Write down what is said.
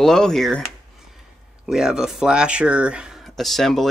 Below here, we have a flasher assembly.